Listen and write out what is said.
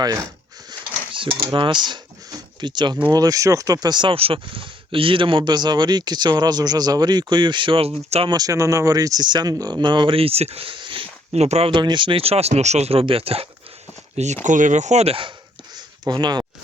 Все, раз. Підтягнули. Все, хто писав, що їдемо без аварійки, цього разу вже з аварійкою. Все, та машина на аварійці, ця на аварійці. Ну, правда, в нічний час, ну що зробити? І коли виходить, погнали.